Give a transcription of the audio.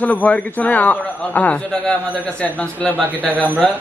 আসলে ভয়ের কিছু নাই। অল্প কিছু টাকা আমাদের কাছে অ্যাডভান্স করলে বাকি টাকা আমরা।